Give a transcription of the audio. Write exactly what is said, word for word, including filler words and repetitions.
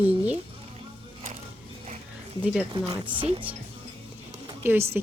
Міні дев'ятнадцять. І ось такі.